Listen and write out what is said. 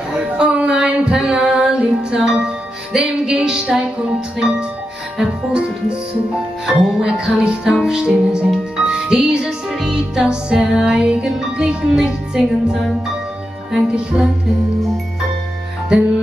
Und ein Penner liegt auf dem Gehsteig und trinkt. Er prostet uns zu, oh, er kann nicht aufstehen, er singt dieses Lied, das er eigentlich nicht singen soll. Eigentlich leid er nur, denn